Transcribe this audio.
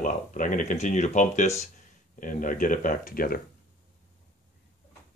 Out. But I'm going to continue to pump this and get it back together.